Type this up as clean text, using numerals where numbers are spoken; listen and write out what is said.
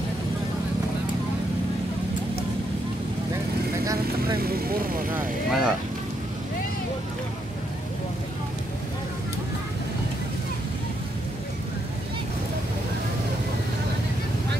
Nek arep rem lumpur maka. Masa?